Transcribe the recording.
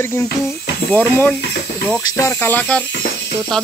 কিন্তু বর্মন রকস্টার কালাকার, তো তাদের।